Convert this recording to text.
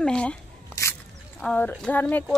में है और घर में कोई।